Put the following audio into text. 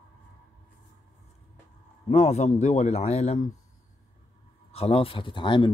معظم دول العالم خلاص هتتعامل.